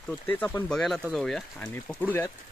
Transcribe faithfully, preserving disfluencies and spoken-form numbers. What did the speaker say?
तो तेच आपण बघायला आता जाऊया आणि पकडू द्यात.